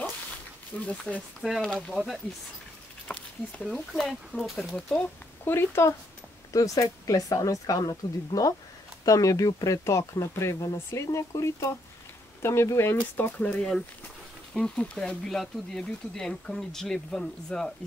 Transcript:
In da se je scejala voda iz tiste luknje noter v to korito. To je vse klesano iz kamna, tudi dno. Tam je bil pretok naprej v naslednje korito. Tam je bil en iztok narejen. In tukaj je bil tudi en kamnit žleb ven za.